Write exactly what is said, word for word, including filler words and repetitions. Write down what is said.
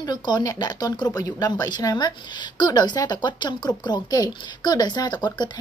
ឬក៏អ្នកដែលអត់ទាន់គ្រប់អាយុដប់ប្រាំបីឆ្នាំណាគឺដោយសារតែគាត់ចង់គ្រប់គ្រងគេគឺដោយសារតែគាត់គិតថា។